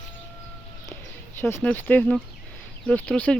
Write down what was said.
Зараз не встигну розтрусити.